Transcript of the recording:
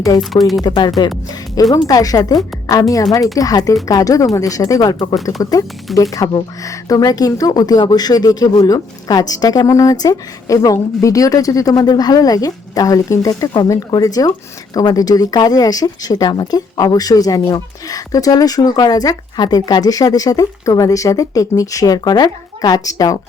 Monetize করে নিতে পারবে। এবং তার সাথে আমি আমার একটি হাতের কাজও তোমাদের সাথে গল্প করতে করতে দেখাবো। তোমরা কিন্তু অতি অবশ্যই দেখে বলো কাজটা কেমন হয়েছে, এবং ভিডিওটা যদি তোমাদের ভালো লাগে তাহলে কিন্তু একটা কমেন্ট করে যেও, তোমাদের যদি কাজে আসে সেটা আমাকে অবশ্যই জানিও। তো চলো শুরু করা যাক হাতের কাজের সাথে সাথে তোমাদের সাথে টেকনিক শেয়ার করার কাজটাও।